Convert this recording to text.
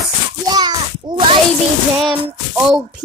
Yeah. Baby Jam OP.